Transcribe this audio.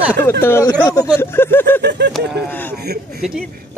Betul. Kira-kira kukut. Nah, jadi.